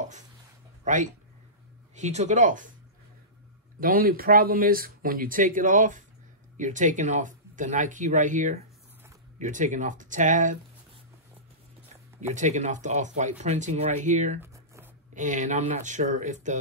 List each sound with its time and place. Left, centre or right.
0.8 s speech: right
3.8 s speech: right
12.2 s speech: right
14.4 s writing: centre
15.1 s speech: right